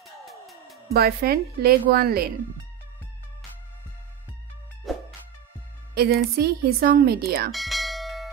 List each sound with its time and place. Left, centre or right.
0.0 s music: centre
0.9 s speech: right
4.9 s music: centre
5.9 s speech: right
7.5 s bell: centre